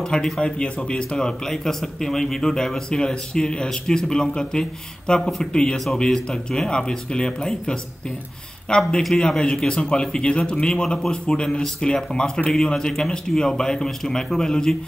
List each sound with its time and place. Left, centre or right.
0.0 s speech: centre